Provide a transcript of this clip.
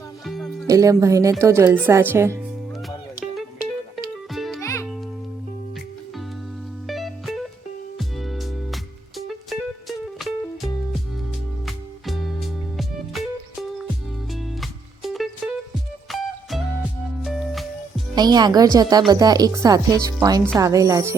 એટલે ભાઈને તો જલસા છે. અહીં આગળ જતાં બધા એક સાથે જ પોઈન્ટ્સ આવેલા છે.